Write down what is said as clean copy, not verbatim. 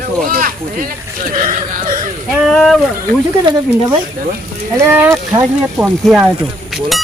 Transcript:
હું શું કહેતો હતો પિંડાભાઈ, એટલે ખાસ મેં કોમથી આવ્યો હતો. બોલો.